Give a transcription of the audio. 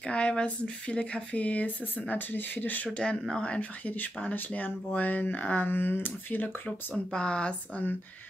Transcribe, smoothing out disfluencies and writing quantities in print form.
Geil, weil es sind viele Cafés, es sind natürlich viele Studenten auch einfach hier, die Spanisch lernen wollen, viele Clubs und Bars und